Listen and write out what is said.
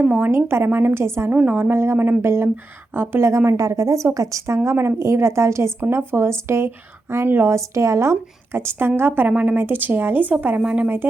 Morning పరమాన్నం చేశాను. నార్మల్గా మనం బెల్లం పులగం అంటారు కదా, సో ఖచ్చితంగా మనం ఏ వ్రతాలు చేసుకున్నా first day and last day అలా ఖచ్చితంగా పరమాన్నం అయితే చేయాలి. సో పరమాన్నం అయితే.